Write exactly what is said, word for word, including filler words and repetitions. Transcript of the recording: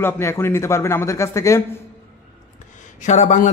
আপনি এখনই নিতে পারবেন আমাদের কাছ থেকে। সারা বাংলা।